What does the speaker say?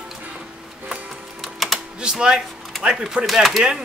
Just like we put it back in,